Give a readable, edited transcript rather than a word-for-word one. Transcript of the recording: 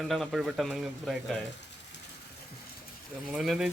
കൊണ്ടാണ് അപ്പോൾ പെട്ടെന്ന് അങ്ങ് ബ്രേക്കായത്. നമ്മൾ പിന്നെ.